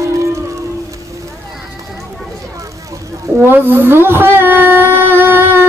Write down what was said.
والضحى.